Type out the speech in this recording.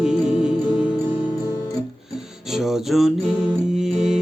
Sajani.